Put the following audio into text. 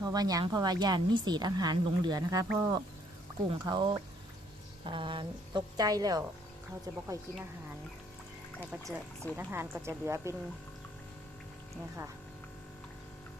เพราะว่าหยังเพราะว่าย่านมีเศษอาหารหลงเหลือนะคะเพราะ กุ้งเขา ตกใจแล้ว เขาจะบ่ค่อยกินอาหาร เขาก็จะเศษอาหารก็จะเหลือเป็น เนี่ยค่ะ